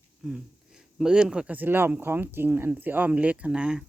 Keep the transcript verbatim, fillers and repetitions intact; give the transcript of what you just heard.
อืม มื้ออื่นข้อยก็สิล้อมของจริง อันสิอ้อมเหล็กหั้นนะ